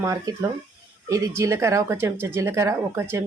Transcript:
మార్కెట్లో. ఇది జీలకర్ర, ఒక చెంచా జీలకర్ర, ఒక చెంచా.